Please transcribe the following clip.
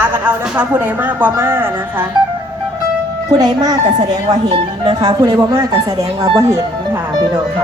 กันเอานะคะ ผู้ใดมาบ่มานะคะ ผู้ใดมาก็แสดงว่าเห็นนะคะ ผู้ใดบ่มาก็แสดงว่าบ่เห็นค่ะพี่น้องค่ะ